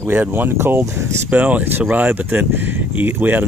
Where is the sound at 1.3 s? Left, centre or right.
Right.